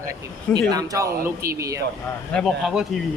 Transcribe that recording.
ติดตามช่องลุกทีวีครับ ในบอก Power TV.